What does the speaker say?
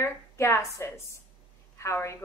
Gases. How are you